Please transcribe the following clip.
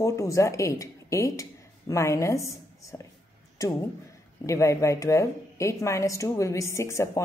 4 2s are 8. 8 minus, 2 divided by 12. 8 minus 2 will be 6 upon